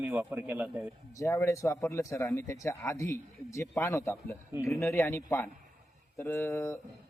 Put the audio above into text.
वापर केला त्यावेळी? ज्या वेळेस वापरलं सर आम्ही, त्याच्या आधी जे पान होतं आपलं, ग्रीनरी आणि पान, तर.